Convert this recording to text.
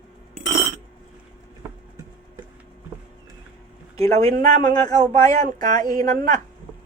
Kilawin na mga kaubayan, kainan na.